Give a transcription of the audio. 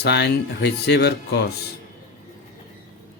Sign হয়েছে এবার কস।